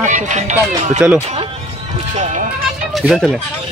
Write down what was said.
तो चलो इधर चलें।